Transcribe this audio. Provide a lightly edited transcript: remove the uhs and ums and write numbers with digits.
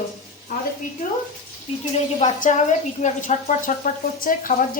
আমাদের পিটুর এই যে বাচ্চা হবে, পিটু এখন ছটফট ছটফট করছে খাবার।